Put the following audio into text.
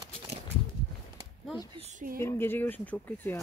Ne yapıyorsun ya? Benim gece görüşüm çok kötü ya.